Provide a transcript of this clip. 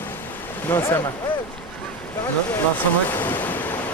No سمك. لا سمك.